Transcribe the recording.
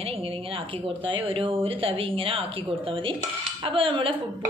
ഇങ്ങനെ ഇങ്ങനെ ആക്കി കൊടുത്താൽ മതി. ഓരോ തവി ഇങ്ങനെ ആക്കി കൊടുത്താൽ മതി. അപ്പോൾ നമ്മുടെ.